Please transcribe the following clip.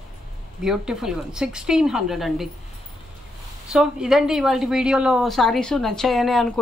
బ్యూటిఫుల్గా ఉంది. 1600 అండి. సో ఇదండి ఇవాళ వీడియోలో శారీస్ నచ్చాయని అనుకుంటున్నాను.